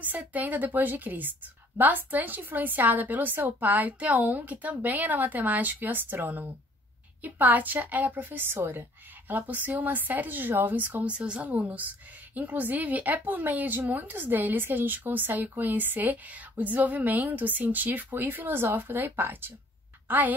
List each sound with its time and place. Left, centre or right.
0.0 s a woman's voice: right
11.1 s a woman's voice: centre